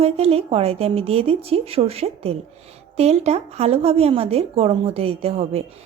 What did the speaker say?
হয়ে গেলে কড়াইতে আমি দিয়ে দিচ্ছি সর্ষের তেল। তেলটা ভালোভাবে আমাদের গরম হতে দিতে হবে।